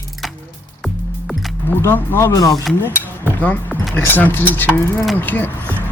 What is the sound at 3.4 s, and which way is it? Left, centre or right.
Speech, centre.